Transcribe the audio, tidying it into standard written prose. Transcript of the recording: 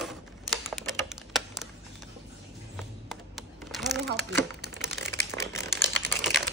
Let me help you.